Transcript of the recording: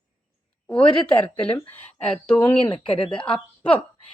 ഒരു തരത്തിലും തൂങ്ങി നിൽക്കരുത്. അപ്പം.